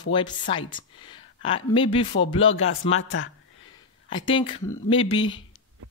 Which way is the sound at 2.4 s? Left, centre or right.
Left.